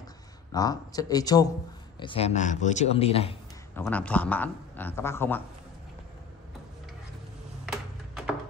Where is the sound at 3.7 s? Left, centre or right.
Centre.